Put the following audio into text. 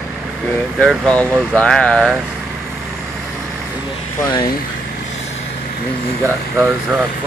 Good. There's all those eyes. Little thing. Then you got those.